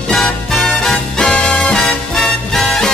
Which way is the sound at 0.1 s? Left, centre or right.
Centre.